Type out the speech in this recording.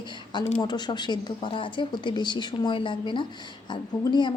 আলু মটর সব সেদ্ধ করা আছে, হতে বেশি সময় লাগবে না। আর ঘুগনি।